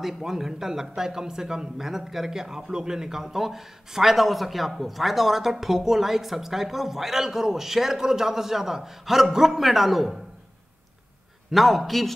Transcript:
आधे पौन घंटा लगता है कम से कम, मेहनत करके आप लोगों के लिए निकालता हूँ, फायदा हो सके आपको। फायदा हो रहा है तो ठोको लाइक, सब्सक्राइब करो, वायरल करो, शेयर करो, ज्यादा से ज्यादा हर ग्रुप में डालो। Now keep.